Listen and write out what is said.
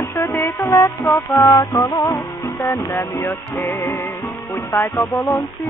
Sötét lett a fák alatt, te nem jöttél, úgy fájt a bolond.